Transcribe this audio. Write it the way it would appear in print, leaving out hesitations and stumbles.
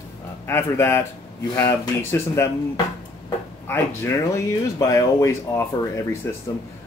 After that, you have the system that I generally use, but I always offer every system.